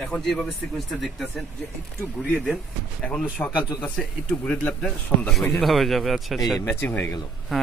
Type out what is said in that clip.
এখন যেভাবে সিকোয়েন্সটা দেখতেছেন, যে একটু ঘুরিয়ে দেন, এখন সকাল চলতেছে, একটু ঘুরিয়ে দিলে আপনার সন্ধ্যা হয়ে যাবে। আচ্ছা, এই ম্যাচিং হয়ে গেল।